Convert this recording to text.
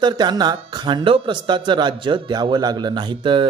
तर त्यांना खांडवप्रस्थाचं राज्य द्यावं लागलं नाही तर.